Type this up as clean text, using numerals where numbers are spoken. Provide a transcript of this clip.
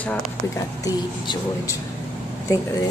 Top, we got the George, I think.